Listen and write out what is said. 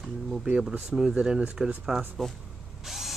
And we'll be able to smooth it in as good as possible.